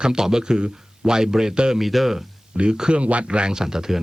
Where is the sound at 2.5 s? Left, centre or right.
Right.